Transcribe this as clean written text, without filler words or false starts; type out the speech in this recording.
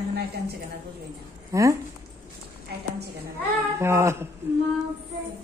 হ্যাঁ।